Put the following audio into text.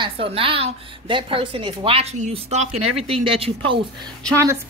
So now that person is watching you, stalking everything that you post, trying to